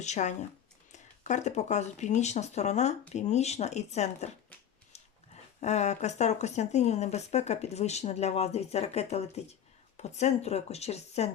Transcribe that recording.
Влучання. Карти показують: північна сторона, північна і центр. Старокостянтинів, небезпека підвищена для вас. Дивіться, ракета летить по центру, якось через центр.